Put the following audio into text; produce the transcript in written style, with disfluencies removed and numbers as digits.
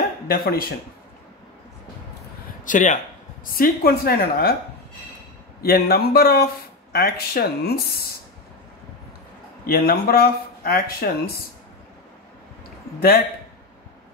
Definition. சரியா? சீக்வன்ஸ்னா என்னன்னா, a number of actions that.